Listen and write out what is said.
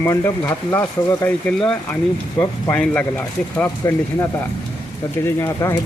मंडप घातला, सगळं काही केलं आणि बघ पाणी लागला. अशी खराब कंडिशन आता सध्याच्या. आता हे.